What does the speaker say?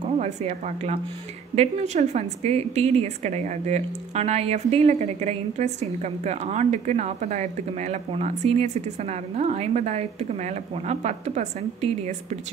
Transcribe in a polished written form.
வரிசையாக பார்க்கலாம். Dead mutual ஃபண்ட்ஸ்க்கு TDS கிடையாது. ஆனால் எஃப்டியில் கிடைக்கிற இன்ட்ரெஸ்ட் இன்கம்க்கு ஆண்டுக்கு 40,000க்கு மேலே போனால், சீனியர் சிட்டிசனாக இருந்தால் 50,000க்கு மேலே போனால் 10% டிடிஎஸ் பிடிச்சி.